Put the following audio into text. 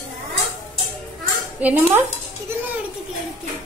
என்னம்மா? இதெல்லாம் எடுத்துக்க.